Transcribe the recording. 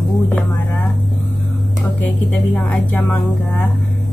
Dia marah. Oke, kita bilang aja mangga.